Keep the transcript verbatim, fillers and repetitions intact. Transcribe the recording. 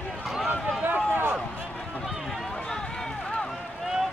Get back now.